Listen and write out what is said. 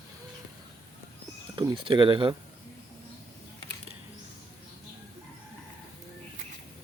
একটু নিচ থেকে দেখা।